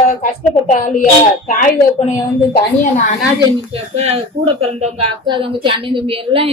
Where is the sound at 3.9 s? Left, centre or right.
Right.